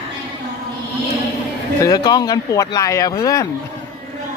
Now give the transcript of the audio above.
ถือกล้องกันปวดไหล่อ่ะเพื่อน